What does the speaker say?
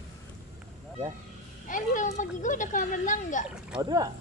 Ya. Di rumah pagi gue ada kolam renang nggak? Ada.